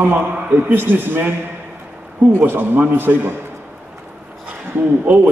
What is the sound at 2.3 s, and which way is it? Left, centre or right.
A man's voice, right.